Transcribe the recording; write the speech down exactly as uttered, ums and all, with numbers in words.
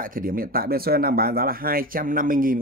Tại thời điểm hiện tại bên shop em đang bán giá là hai trăm năm mươi nghìn.